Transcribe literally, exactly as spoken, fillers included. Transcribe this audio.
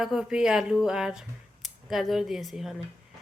Copy, আলু আর গাজর দিয়েছি এখানে।